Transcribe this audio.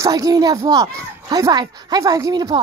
Five, give me that ball. High five. High five, give me the ball.